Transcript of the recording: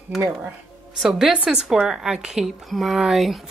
Mirror. So this is where I keep my